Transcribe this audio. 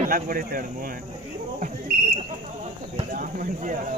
ఎలా పడేస్తాడు మోహన్.